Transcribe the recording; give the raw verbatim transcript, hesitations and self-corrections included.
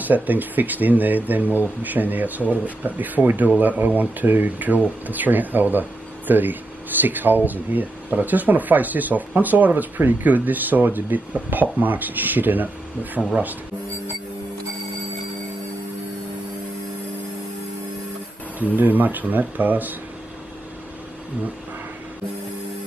That thing's fixed in there, then we'll machine the outside of it. But before we do all that, I want to drill the three or the thirty-six holes in here. But I just want to face this off. One side of it's pretty good. This side's a bit got pop marks and shit in it from rust. Didn't do much on that pass. No.